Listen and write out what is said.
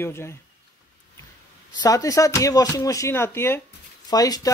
हो जाएं। साथ ही साथ ये वॉशिंग मशीन आती है 5 स्टार।